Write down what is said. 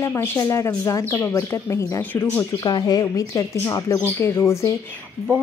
माशाअल्लाह रमज़ान का बाबरकत महीना शुरू हो चुका है। उम्मीद करती हूँ आप लोगों के रोज़े बहुत।